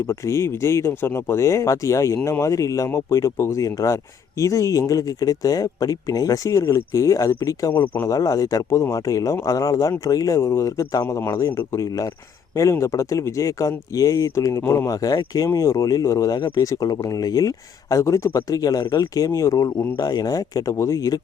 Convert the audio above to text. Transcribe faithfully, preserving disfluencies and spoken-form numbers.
பற்றி விஜயிடம் சொன்னபோதே பாத்தியா என்ன மாதிரி இல்லாமல் போயிட போகுது என்றார். இது எங்களுக்கு கிடைத்த படிப்பினை. ரசிகர்களுக்கு அது பிடிக்காமல் போனதால் அதை தற்போது மாற்றியுள்ளோம். அதனால் தான் ட்ரெய்லர் வருவதற்கு தாமதமானது என்று கூறியுள்ளார். மேலும் இந்த படத்தில் விஜயகாந்த் ஏஐ தொழில்நுட்பம் மூலமாக கேமியோ ரோலில் வருவதாக பேசிக்கொள்ளப்படும் நிலையில் அது குறித்து பத்திரிகையாளர்கள் கேமியோ ரோல் உண்டா என கேட்டபோது.